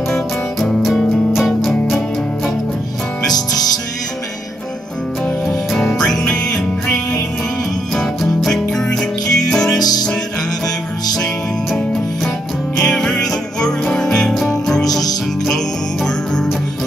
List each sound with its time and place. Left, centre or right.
0.1 s music: centre
5.2 s music: centre
9.8 s music: left
11.7 s music: centre